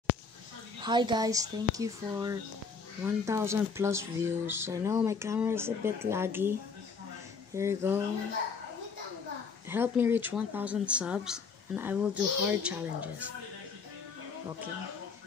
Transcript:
Hi guys, thank you for 1,000 plus views. I know my camera is a bit laggy. Here you go. Help me reach 1,000 subs and I will do hard challenges. Okay.